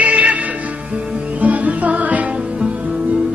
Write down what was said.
Quando foi?